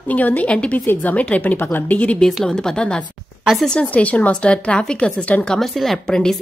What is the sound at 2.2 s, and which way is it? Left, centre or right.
A woman's voice, centre.